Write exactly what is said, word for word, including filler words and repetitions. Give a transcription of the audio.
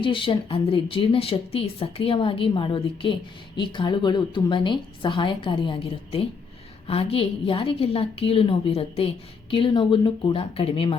Digestion ಅಂದರೆ ಜೀರ್ಣಶಕ್ತಿ ಸಕ್ರಿಯವಾಗಿ ಮಾಡೋದಕ್ಕೆ ಈ ಕಾಳುಗಳು ತುಂಬಾ ಸಹಾಯಕಾರಿಯಾಗಿರುತ್ತೆ. ಹಾಗೆ ಯಾರಿಗೆಲ್ಲ ಕೀಲು ನೋವಿರುತ್ತೆ, ಕೀಲು ನೋವನ್ನು ಕೂಡ ಕಡಿಮೆ.